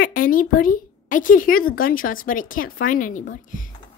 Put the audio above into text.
Anybody? I can hear the gunshots, but I can't find anybody.